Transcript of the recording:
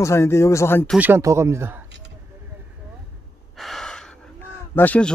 산인데 여기서 한 2시간 더 갑니다. 날씨는.